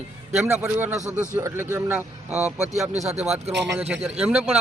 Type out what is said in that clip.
એમના પરિવારના સદસ્યો એટલે કે એમના પતિ આપની સાથે વાત કરવા માંગે છે, ત્યારે એમને પણ.